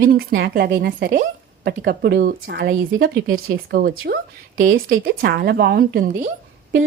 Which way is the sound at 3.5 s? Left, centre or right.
Right.